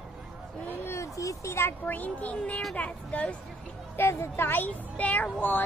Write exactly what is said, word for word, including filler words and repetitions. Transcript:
Ooh, do you see that green thing there that goes? There's a dice there,